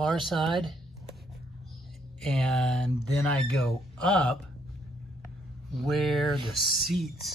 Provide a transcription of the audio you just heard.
Far side, and then I go up where the seats.